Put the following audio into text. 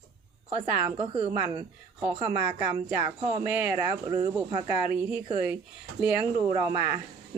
ข้อ 3 ก็คือหมั่นขอขมากรรมจากพ่อแม่และหรือบุพการีที่เคยเลี้ยงดูเรามา